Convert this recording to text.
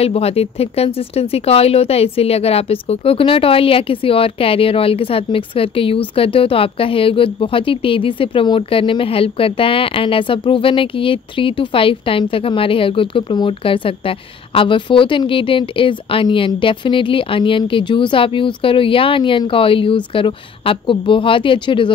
बहुत ही thick consistency का oil होता है, इसीलिए अगर आप इसको कोकोनट ऑयल या किसी और कैरियर ऑयल के साथ मिक्स करके यूज़ करते हो तो आपका हेयर ग्रोथ बहुत ही तेज़ी से प्रमोट करने में हेल्प करता है। एंड ऐसा प्रूवन है कि ये 3 to 5 time तक हमारे हेयर ग्रोथ को प्रमोट कर सकता है। Our fourth ingredient is onion. Definitely onion के जूस आप यूज़ करो या अनियन का ऑयल यूज़ करो, आपको बहुत ही अच्छे रिजल्ट।